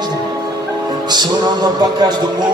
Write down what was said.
Все равно по каждому.